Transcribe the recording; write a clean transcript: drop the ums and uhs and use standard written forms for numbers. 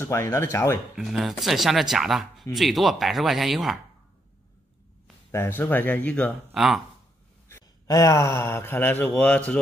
是关键它的价位。嗯，这像这假的，最多100块钱一块。 100块钱一个。啊。哎呀，看来是我制作。